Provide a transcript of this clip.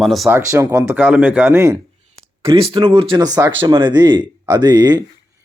మన సాక్ష్యం కొంతకాలమే కానీ క్రీస్తును గూర్చిన సాక్ష్యం అనేది అది.